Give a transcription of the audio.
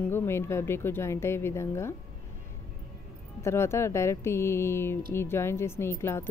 Main fabric joint అయ్యే విధంగా. తర్వాత డైరెక్ట్ ఈ జాయింట్ చేసిన ఈ క్లాత్.